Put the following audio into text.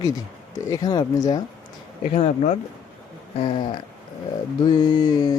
তো এখানে আপনি এখানে আপনার দুই।